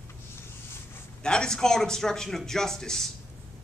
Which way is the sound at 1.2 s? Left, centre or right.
Centre.